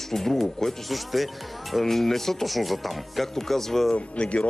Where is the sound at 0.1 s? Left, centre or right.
Centre.